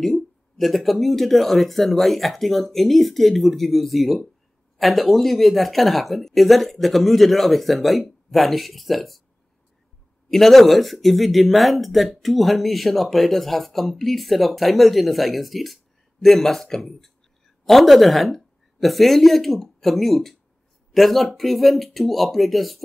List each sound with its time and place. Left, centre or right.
0.0 s speech: centre
10.3 s a woman's voice: centre